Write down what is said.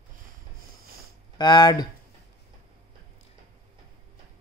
Pad.